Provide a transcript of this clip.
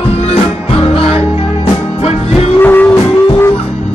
Live my life when you.